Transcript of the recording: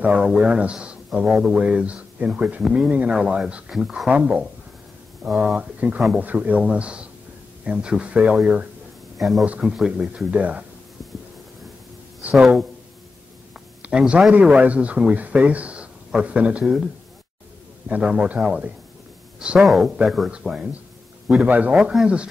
Our awareness of all the ways in which meaning in our lives can crumble through illness and through failure and most completely through death. So anxiety arises when we face our finitude and our mortality. So, Becker explains, we devise all kinds of